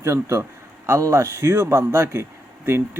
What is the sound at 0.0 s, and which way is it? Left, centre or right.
A man's voice, right.